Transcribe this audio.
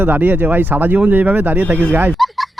দাঁড়িয়ে আছে ভাই, সারা জীবন যেইভাবে দাঁড়িয়ে থাকিস গাইস।